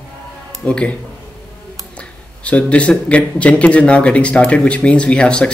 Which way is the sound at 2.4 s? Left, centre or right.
Centre.